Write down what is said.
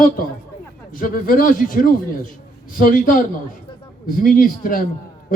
Po to, żeby wyrazić również solidarność z ministrem.